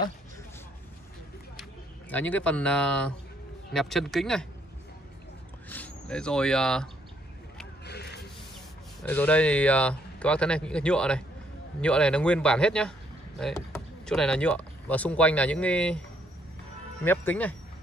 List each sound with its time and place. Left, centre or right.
1.6 s speech: centre
5.7 s speech: centre
7.8 s a sound: left
9.0 s speech: centre
17.0 s speech: centre